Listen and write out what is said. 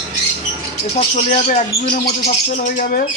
এসব চলে যাবে, এক দুদিনের মধ্যে সব সেল হয়ে যাবে।